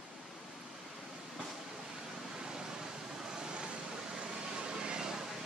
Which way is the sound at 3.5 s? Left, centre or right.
Right.